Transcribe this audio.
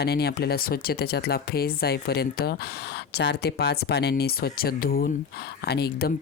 पाण्याने आपल्याला स्वच्छ त्याच्यातला फेस जाईपर्यंत 4 ते 5 पाण्यांनी स्वच्छ धुवून आणि एकदम.